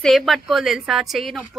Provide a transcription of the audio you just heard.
సేపు పట్టుకోవాలి తెలుసా, చెయ్యి నొప్పి.